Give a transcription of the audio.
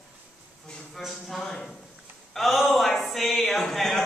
For the first time. Oh, I see. Okay.